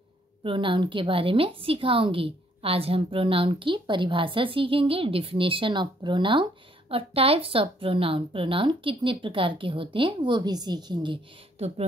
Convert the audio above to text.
Pronoun के बारे में सिखाऊंगी। आज हम प्रोनाउन की परिभाषा सीखेंगे, definition of pronoun और types of pronoun, pronoun कितने प्रकार के होते हैं वो भी सीखेंगे। तो।